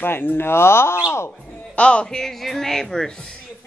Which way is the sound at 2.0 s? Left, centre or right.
Centre.